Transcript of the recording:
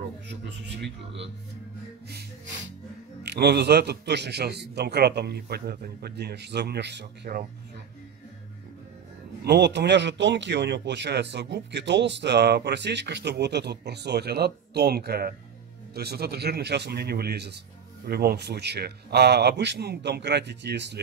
Еще плюс усилитель, да. Ну, за это точно сейчас домкратом не подденешь, загнешь все к херам. Ну вот у меня же тонкие у него получаются губки толстые, а просечка, чтобы вот эту вот просовывать, она тонкая. То есть вот этот жирный сейчас у меня не влезет в любом случае. А обычным домкратить, если.